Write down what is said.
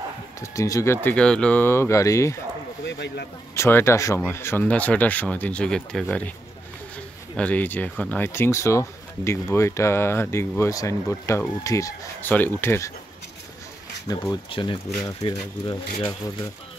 তো তিনসুকিয়ার থেকে হইলো গাড়ি 6টার সময়, সন্ধ্যা 6টার সময় তিনসুকিয়ার থেকে গাড়ি। আর এই যে এখন I think so ডিগবইটা, Digboi সাইনবোর্ডটা উঠির, sorry উঠের। বহুত জনে ঘোরাফেরা ঘোরাফেরা করে।